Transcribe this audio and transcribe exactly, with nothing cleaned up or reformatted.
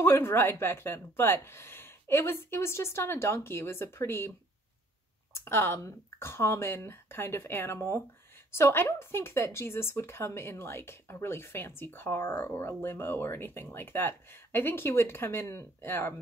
would ride back then, but it was it was just on a donkey. It was a pretty um, common kind of animal. So I don't think that Jesus would come in like a really fancy car or a limo or anything like that. I think he would come in um,